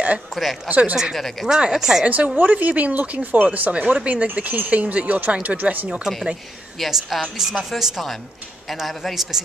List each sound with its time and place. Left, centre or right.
0.3 s a man's voice: centre
0.7 s speech: right
1.1 s a man's voice: centre
1.6 s speech: centre
2.0 s speech: right
6.8 s a man's voice: centre
8.6 s a man's voice: centre